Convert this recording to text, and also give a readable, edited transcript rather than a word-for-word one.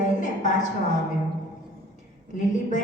લઈને પાછો આવ્યો. લીલીબાઈ.